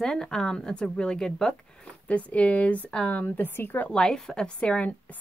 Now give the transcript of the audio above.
It's a really good book. This is The Secret Life of Sarah